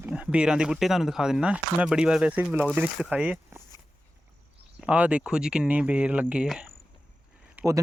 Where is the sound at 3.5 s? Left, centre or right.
Right.